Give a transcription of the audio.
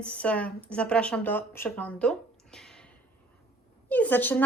Zapraszam do przeglądu. I zaczynamy.